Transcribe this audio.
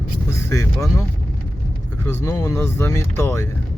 Посипано. Так що знову нас замітає.